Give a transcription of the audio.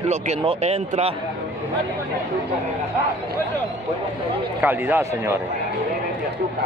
Lo que no entra. Calidad, señores.